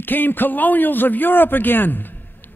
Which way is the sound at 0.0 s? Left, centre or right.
Left.